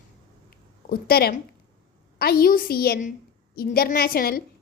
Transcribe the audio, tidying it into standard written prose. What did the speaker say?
ഉത്തരം IUCN, international.